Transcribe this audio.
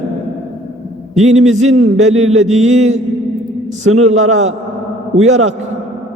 Dinimizin belirlediği sınırlara uyarak.